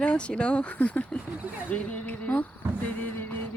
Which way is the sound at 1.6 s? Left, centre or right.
Left.